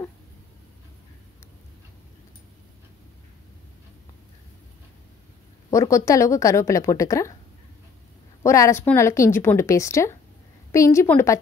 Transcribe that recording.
ஒரு கொத்து அளவுக்கு கருவேப்பிலை போட்டுக்கிறேன். ஒரு அரை ஸ்பூன் அளவுக்கு இஞ்சி பூண்டு பேஸ்ட்டு. இப்போ இஞ்சி பூண்டு பச்சை